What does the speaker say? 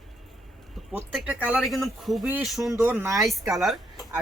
তো প্রত্যেকটা কালারই কিন্তু খুবই সুন্দর, নাইস কালার। আর